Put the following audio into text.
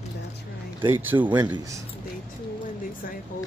That's right. Day 2 Wendy's. Day 2 Wendy's. I hope.